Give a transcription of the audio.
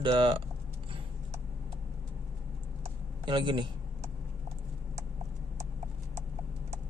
Ada ini lagi nih.